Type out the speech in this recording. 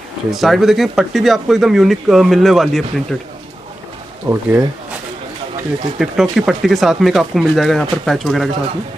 Side में देखेंगे पट्टी भी आपको एकदम यूनिक मिलने वाली है प्रिंटेड। ओके। देखिए टिकटॉक की पट्टी के साथ में एक आपको मिल जाएगा यहाँ पर पैच वगैरह के साथ में।